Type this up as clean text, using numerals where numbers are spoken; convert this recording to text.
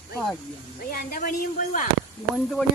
എന്റെ പണിയും പോവാ. എന്ത് പണി?